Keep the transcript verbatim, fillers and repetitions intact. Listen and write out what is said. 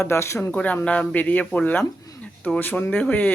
দর্শন করে আমরা বেরিয়ে পড়লাম। তো সন্ধে হয়ে।